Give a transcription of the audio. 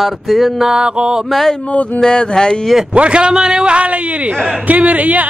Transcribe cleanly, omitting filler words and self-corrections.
Martinaaqo may mudneed haye. War kalamaanay, waxaa la yidhi kibir iyo.